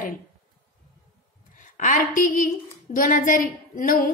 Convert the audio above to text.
RTE 2009.